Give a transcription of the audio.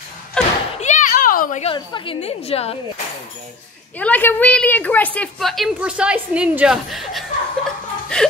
Yeah, oh my god, fucking ninja. You're like a really aggressive but imprecise ninja.